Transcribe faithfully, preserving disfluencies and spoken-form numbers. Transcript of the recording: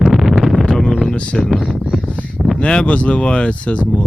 На камеру не сильно. Небо зливається з морем.